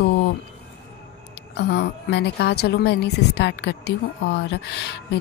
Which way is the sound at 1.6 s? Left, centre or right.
Left.